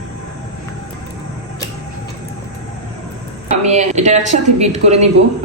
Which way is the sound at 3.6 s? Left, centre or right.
Right.